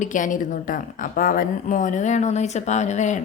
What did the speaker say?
കുടിക്കാനിരുന്നു കേട്ടോ. അപ്പോൾ അവൻ മോന് വേണമെന്ന് ചോദിച്ചപ്പോൾ അവന് വേണ്ട.